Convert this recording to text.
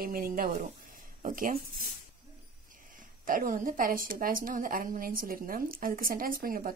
Meaning தான் வரும். Okay, third one வந்து பேலஷியல். பேலஸ்னா வந்து அரண்மனைன்னு சொல்லியிருந்தேன். அதுக்கு சென்டென்ஸ் மீனிங்.